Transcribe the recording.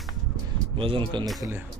वज़न करने के लिए।